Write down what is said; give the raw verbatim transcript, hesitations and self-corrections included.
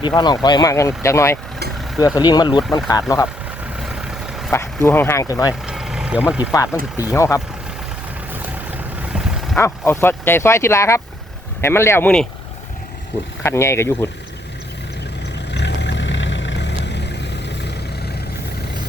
พี่พาน้องถอยมากกันจักหน่อย เพื่อสลิงมันหลุดมันขาดเนาะครับ ไปอยู่ห่างๆจักหน่อย เดี๋ยวมันสิฟาดมันสิตีเฮาครับ เอาเอาใจซอยที่ลาครับ ให้มันแล้วมือนี่ หุ่นขั้นไงกับอยู่หุ่น